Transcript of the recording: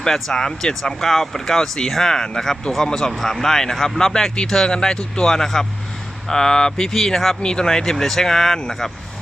837398945 นะครับตัวเข้ามาสอบถามได้นะครับ รับแรกตีเทิร์นกันได้ทุกตัวนะครับ พี่ๆนะครับมีตัวไหนที่ไม่ได้ใช้งานนะครับ